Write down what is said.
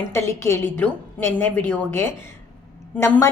ಕಮೆಂಟಲ್ಲಿ ಕೇಳಿದರು ನಿನ್ನೆ ವಿಡಿಯೋಗೆ. ನಮ್ಮ.